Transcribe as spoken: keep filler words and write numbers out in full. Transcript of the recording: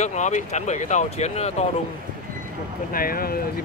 Nó bị chắn bởi cái tàu chiến to đùng. Đợt này.